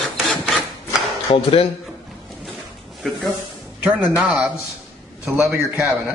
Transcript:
Holds it in. Good to go. Turn the knobs to level your cabinet.